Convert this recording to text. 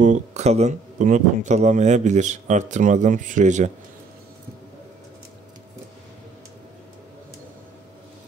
Bu kalın, bunu puntalamayabilir arttırmadığım sürece.